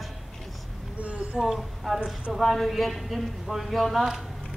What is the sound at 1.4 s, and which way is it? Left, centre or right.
A man's voice, centre.